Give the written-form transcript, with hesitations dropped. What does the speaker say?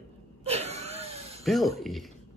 Billy.